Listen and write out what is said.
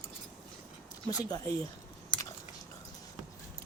Masih gaya.